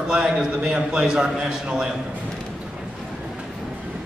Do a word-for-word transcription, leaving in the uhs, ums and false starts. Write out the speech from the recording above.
Flag as the band plays our national anthem.